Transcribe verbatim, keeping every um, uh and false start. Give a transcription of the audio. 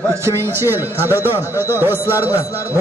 Ikki minginchi yil qadrdon do'stlarni.